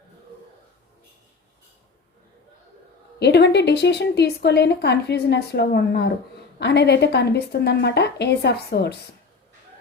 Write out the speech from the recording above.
ఎటువంటి డిసిషన్ తీసుకోలేని కన్ఫ్యూజనెస్లో ఉన్నారు అనేది అయితే కనిపిస్తుంది అనమాట. Ace of swords.